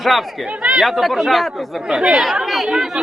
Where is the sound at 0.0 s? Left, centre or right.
Centre.